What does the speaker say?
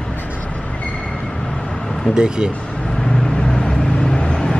देखिए।